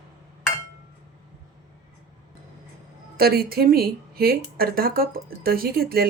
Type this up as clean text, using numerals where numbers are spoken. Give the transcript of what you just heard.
तर इथे मी हे अर्धा कप दही घेतलेलं.